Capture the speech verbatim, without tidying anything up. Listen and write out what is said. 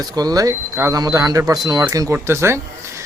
করলে কাজ আমাদের hundred percent working করতেছে।